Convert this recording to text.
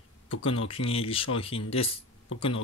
僕のお気に入り商品です。僕の。